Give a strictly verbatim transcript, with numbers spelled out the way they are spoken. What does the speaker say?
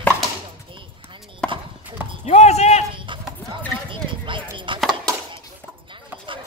Yours, Ant!